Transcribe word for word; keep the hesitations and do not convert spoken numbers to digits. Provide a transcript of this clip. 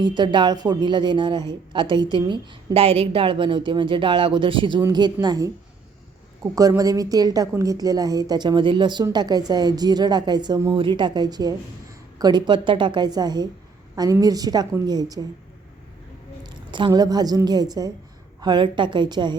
इथं डाळ फोडणीला देणार आहे. आता इथे मी डायरेक्ट डाळ बनवते, म्हणजे डाळ अगोदर शिजवून घेत नाही. कुकरमध्ये मी तेल टाकून घेतलेलं आहे, त्याच्यामध्ये लसूण टाकायचं आहे, जिरं टाकायचं, मोहरी टाकायची आहे, कढीपत्ता टाकायचा आहे आणि मिरची टाकून घ्यायची आहे. चांगलं भाजून घ्यायचं आहे, हळद टाकायची आहे.